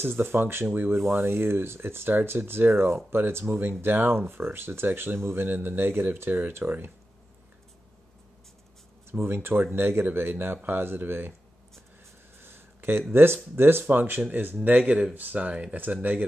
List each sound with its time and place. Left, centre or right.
0.0 s speech: right
9.2 s speech: right
12.4 s a sound: right
13.1 s speech: right
15.3 s speech: right
15.7 s speech: right